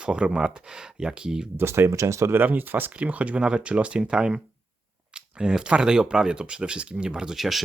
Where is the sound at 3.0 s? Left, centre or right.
Right.